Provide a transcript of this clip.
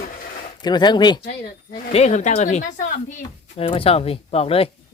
ขึ้นมาเทิงพี่ ใช่ใช่ พี่ขึ้นมาตั้งไว้พี่ มาซ่อมพี่ เออมาชอบพี่บอกเลย